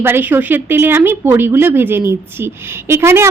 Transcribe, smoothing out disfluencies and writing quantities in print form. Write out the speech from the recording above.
এবারে সর্ষের তেলে আমি বড়িগুলো ভেজে নিচ্ছি। এখানে।